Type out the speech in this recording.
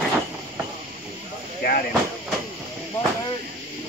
Got him. Come on, Eric.